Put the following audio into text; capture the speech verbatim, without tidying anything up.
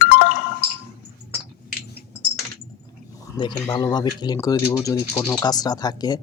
দেখেন ভালোভাবে ক্লিন করে দিব যদি কোনো কাঁচরা থাকে।